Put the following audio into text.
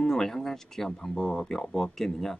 성능을 향상시키기 위한 방법이 뭐 없겠느냐?